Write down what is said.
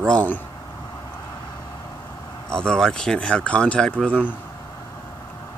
Wrong. Although I can't have contact with them.